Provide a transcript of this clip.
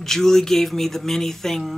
Julie gave me the mini thing.